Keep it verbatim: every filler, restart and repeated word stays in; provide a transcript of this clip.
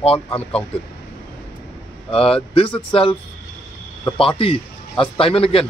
All unaccounted. Uh, this itself, the party has time and again.